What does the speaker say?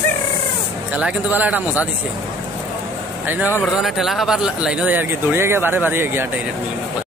খেলা কিন্তু ভালা একটা মজা দিছে। আর ইনো এখন বর্তমানে ঠেলা খাবার লাইনো যাই আর কি, দৌড়িয়া গিয়া বারে বারে গিয়া ডাইরেক্ট মিলমু।